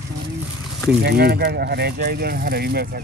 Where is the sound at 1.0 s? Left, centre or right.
Right.